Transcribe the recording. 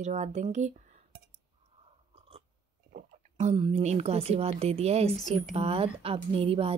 आशीर्वाद देंगी। और मम्मी ने इनको आशीर्वाद दे दिया है। इसके बाद अब मेरी बारी।